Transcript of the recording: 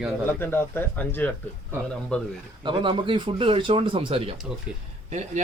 വെള്ളത്തിന്റെ അകത്ത് 5 കട്ട്, അങ്ങനെ 50 പേര്. അപ്പൊ നമുക്ക് ഈ ഫുഡ് കഴിച്ചുകൊണ്ട് സംസാരിക്കാം. ഓക്കെ.